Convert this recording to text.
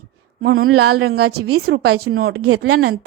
म्हणून लाल रंगाची 20 रुपयाची नोट घेतल्यानंतर.